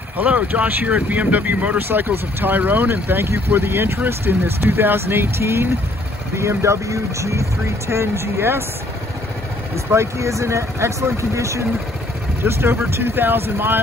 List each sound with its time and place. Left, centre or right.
0.2 s speech: right
7.9 s speech: right
9.8 s speech: right
12.4 s speech: right